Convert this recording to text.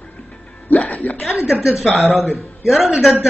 لا. يعني انت بتدفع يا راجل، يا راجل ده انت.